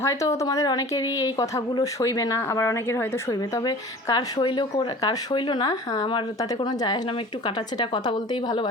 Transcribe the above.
হয়তো তোমাদের অনেকেরই এই কথাগুলো সইবে না, আবার অনেকের হয়তো সইবে। তবে কার সইল কার সইল না, আমার তাতে কোনো যায় আসে না। আমি একটু কাটাছেটা কথা বলতেই ভালোবাসি।